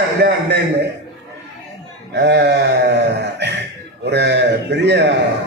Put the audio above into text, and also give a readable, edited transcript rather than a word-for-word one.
அண்ணன் அண்ணன்னு ஒரு பெரிய.